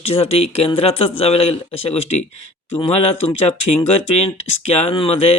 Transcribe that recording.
गोष्टीसाठी केंद्रातच जावे लागेल अशा गोष्टी तुम्हाला तुमच्या फिंगरप्रिंट स्कॅनमध्ये.